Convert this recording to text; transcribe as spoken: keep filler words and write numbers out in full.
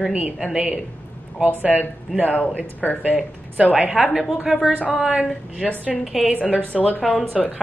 Underneath, and they all said no, it's perfect. So I have nipple covers on just in case, and they're silicone, so it